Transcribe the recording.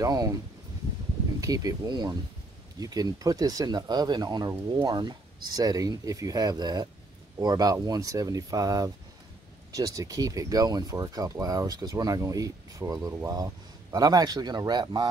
On and keep it warm. You can put this in the oven on a warm setting if you have that, or about 175, just to keep it going for a couple hours, because we're not going to eat for a little while. But I'm actually going to wrap